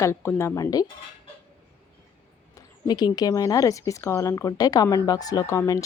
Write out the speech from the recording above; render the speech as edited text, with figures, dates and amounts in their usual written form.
కలుపుకుందామండి. మీకు ఇంకేమైనా రెసిపీస్ కావాలనుకుంటే కామెంట్ బాక్స్లో కామెంట్.